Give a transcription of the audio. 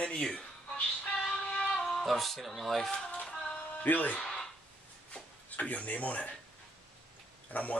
To you? Never seen it in my life. Really? It's got your name on it. And I'm one.